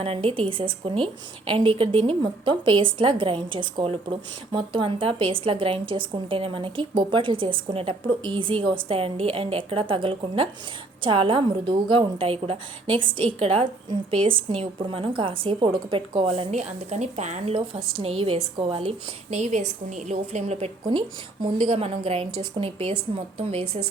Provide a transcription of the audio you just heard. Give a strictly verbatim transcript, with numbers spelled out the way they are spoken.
అండి తీసేసుకుని. అండ్ ఇక్కడ దీన్ని మొత్తం పేస్ట్లా గ్రైండ్ చేసుకోవాలి. ఇప్పుడు మొత్తం అంతా పేస్ట్లా గ్రైండ్ చేసుకుంటేనే మనకి బొబ్బట్లు చేసుకునేటప్పుడు ఈజీగా వస్తాయండి. అండ్ ఎక్కడా తగలకుండా చాలా మృదువుగా ఉంటాయి కూడా. నెక్స్ట్ ఇక్కడ పేస్ట్ని ఇప్పుడు మనం కాసేపు ఉడకపెట్టుకోవాలండి. అందుకని ప్యాన్లో ఫస్ట్ నెయ్యి వేసుకోవాలి. నెయ్యి వేసుకుని లో ఫ్లేమ్లో పెట్టుకుని ముందుగా మనం గ్రైండ్ చేసుకుని పేస్ట్ మొత్తం వేసేసుకుని.